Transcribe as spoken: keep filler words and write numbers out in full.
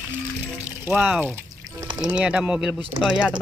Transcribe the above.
Wow, ini ada mobil bus Toya.